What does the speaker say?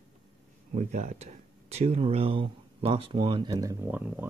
We got 2 in a row, lost 1, and then 1-1.